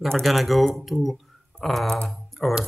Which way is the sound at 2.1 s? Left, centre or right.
Centre.